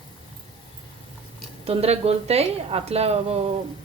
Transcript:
తొందరగా గోలుతాయి అట్లా.